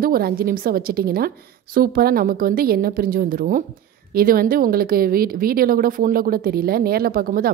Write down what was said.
ஒரு 5 நிமிஷம் வச்சிட்டிங்கன்னா சூப்பராக நமக்கு வந்து எண்ணெய் பிரிஞ்சு வந்துடும். இது வந்து உங்களுக்கு வீடியோவில் கூட ஃபோனில் கூட தெரியல, நேரில் பார்க்கும்போது.